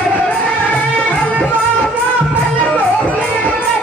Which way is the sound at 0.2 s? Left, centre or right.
Left.